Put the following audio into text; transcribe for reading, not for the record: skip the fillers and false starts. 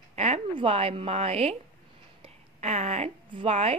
M-Y, my, and